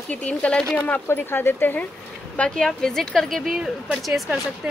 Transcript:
बाकी 3 कलर भी हम आपको दिखा देते हैं। बाकी आप विजिट करके भी परचेज़ कर सकते हैं।